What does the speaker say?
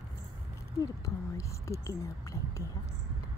Little paws sticking up like that.